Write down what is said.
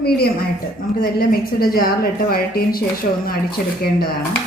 Medium ആയിട്ട് നമുക്കിതെല്ലാം മിക്സിയുടെ ജാറിലിട്ട് വഴറ്റിയതിന് ശേഷം ഒന്ന് അടിച്ചെടുക്കേണ്ടതാണ്.